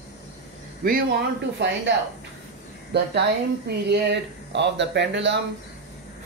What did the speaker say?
We want to find out the time period of the pendulum.